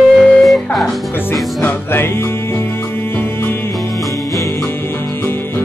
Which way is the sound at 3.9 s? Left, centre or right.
Centre.